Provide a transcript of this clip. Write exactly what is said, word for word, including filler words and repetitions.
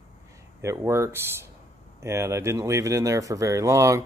It works, and I didn't leave it in there for very long.